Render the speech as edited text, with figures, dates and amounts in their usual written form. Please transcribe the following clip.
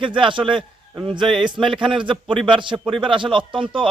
যে আসলে যে ইসমাইল খানের যে পরিবার, সে পরিবার আসলে অত্যন্ত।